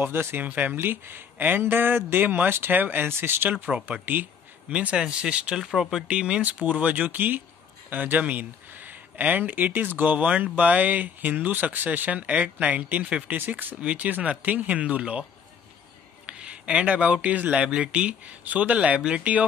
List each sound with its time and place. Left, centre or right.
0.0 s speech: right
0.4 s speech: right
3.6 s speech: right
4.6 s speech: centre
5.6 s speech: centre
6.0 s speech: centre
16.3 s speech: centre